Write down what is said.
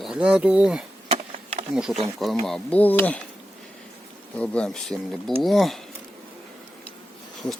Заглядував, тому що там корма були, проблем з цим не було. Щось.